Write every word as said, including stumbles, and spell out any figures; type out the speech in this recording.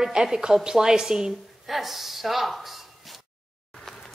Epic called Pliocene. That sucks.